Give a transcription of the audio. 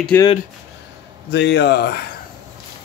Did they